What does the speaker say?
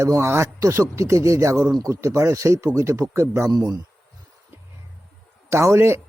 এবং আত্মশক্তিকে যে জাগরণ করতে পারে সেই প্রকৃতপক্ষে ব্রাহ্মণ। তাহলে।